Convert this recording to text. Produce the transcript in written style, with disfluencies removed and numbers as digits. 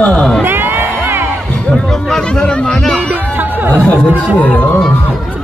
네. 똥 가는 사람 많아. 아, 섹시해요.